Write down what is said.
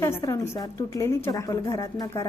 शास्त्रानुसार तुटलेली चप्पल घरात नकारात्मक.